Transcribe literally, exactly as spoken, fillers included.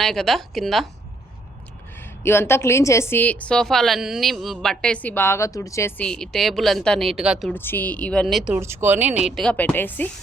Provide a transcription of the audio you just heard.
ఉన్నాయి కదా కింద, ఇవంతా క్లీన్ చేసి సోఫాలన్నీ బట్టేసి బాగా తుడిచేసి, ఈ టేబుల్ అంతా నీట్గా తుడిచి, ఇవన్నీ తుడుచుకొని నీట్గా పెట్టేసి.